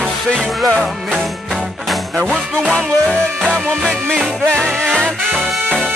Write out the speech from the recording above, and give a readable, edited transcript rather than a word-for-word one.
Say you love me and whisper one word that will make me glad.